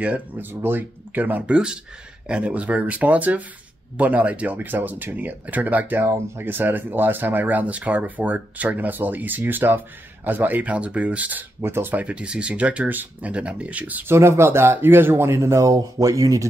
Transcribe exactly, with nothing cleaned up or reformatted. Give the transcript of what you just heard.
It was a really good amount of boost, and it was very responsive, but not ideal because I wasn't tuning it. I turned it back down. Like I said, I think the last time I ran this car before starting to mess with all the E C U stuff, I was about eight pounds of boost with those five fifty C C injectors and didn't have any issues. So enough about that. You guys are wanting to know what you need to